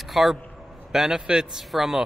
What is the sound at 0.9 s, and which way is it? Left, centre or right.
Speech, centre.